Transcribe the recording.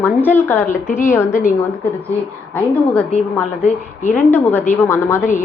மஞ்சள் கலரில் திரியை வந்து நீங்கள் வந்து திரிச்சு 5 முக தீபம் அல்லது 2 முக தீபம் அந்த மாதிரி.